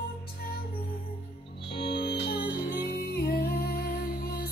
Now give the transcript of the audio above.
Telling on the endless.